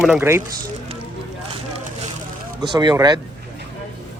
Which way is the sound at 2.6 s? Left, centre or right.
Centre.